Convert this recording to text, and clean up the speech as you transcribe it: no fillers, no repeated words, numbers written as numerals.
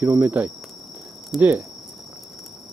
広めたい。で、